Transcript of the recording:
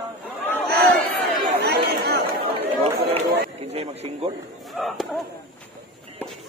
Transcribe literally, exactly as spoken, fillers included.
Kinsay magsinggol.